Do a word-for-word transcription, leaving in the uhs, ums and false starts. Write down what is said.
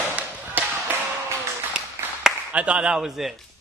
I thought that was it.